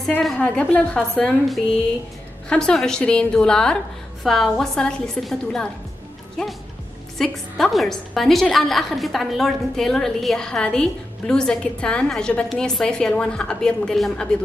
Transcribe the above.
سعرها قبل الخصم ب 25 دولار، فوصلت ل 6 دولار. Yeah، 6 دولار. فنيجي الآن لآخر قطعة من Lord Taylor اللي هي هذه بلوزة كتان، عجبتني، صيفي، ألوانها أبيض مقلم أبيض.